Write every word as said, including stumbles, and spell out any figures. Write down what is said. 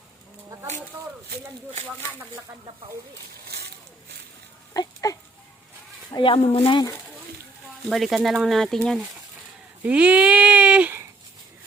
Nakamotor, sila Joshua nga, naglakad na pa uwi. Ay, ay. Hayaan mo muna yan. Balikan na lang natin yan. Eh!